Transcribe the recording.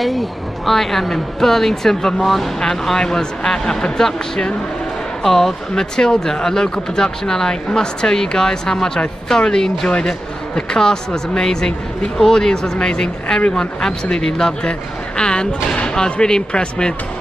I am in Burlington, Vermont, and I was at a production of Matilda, a local production, and I must tell you guys how much I thoroughly enjoyed it. The cast was amazing, the audience was amazing, everyone absolutely loved it, and I was really impressed with